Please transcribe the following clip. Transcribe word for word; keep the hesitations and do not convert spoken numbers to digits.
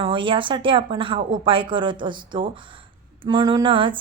यासाठी आपण हा उपाय करत असतो. म्हणूनच.